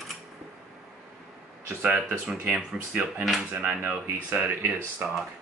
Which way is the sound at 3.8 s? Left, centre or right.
Right.